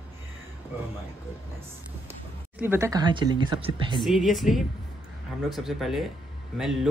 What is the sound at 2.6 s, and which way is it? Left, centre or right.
Speech, centre.